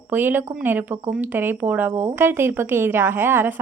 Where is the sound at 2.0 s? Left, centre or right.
Right.